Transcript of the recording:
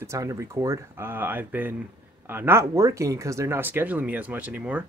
The time to record. I've been not working because they're not scheduling me as much anymore.